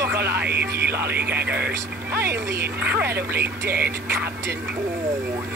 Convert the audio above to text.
Look alive, ye lollygaggers. I'm the incredibly dead Captain Bones.